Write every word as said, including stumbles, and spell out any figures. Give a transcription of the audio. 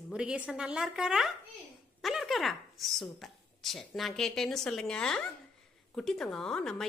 முருகேசன் நல்லா இருக்காரா? நல்லா இருக்காரா? சூப்பர். சரி, நான் கேட்டேன்னு சொல்லுங்க. குட்டி தங்கம், நம்ம.